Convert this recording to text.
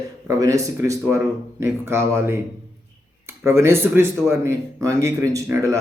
ప్రభు యేసుక్రీస్తు వారు నీకు కావాలి. ప్రభు యేసుక్రీస్తు వారిని నువ్వు అంగీకరించిన యెడల.